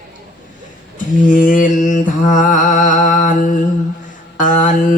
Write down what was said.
ถิ่นฐานอัน